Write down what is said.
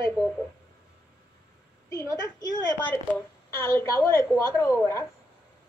De coco. Si no te has ido de parto al cabo de 4 horas,